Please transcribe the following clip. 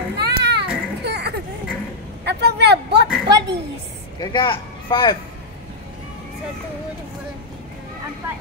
Apa we are both buddies. Kakak, 5. 1, 2, 3, 4.